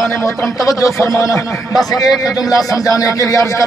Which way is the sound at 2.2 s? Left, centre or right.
Left.